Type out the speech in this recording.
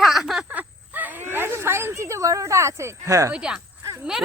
6 ইঞ্চি যে বড়টা আছে, হ্যাঁ। ওইটা।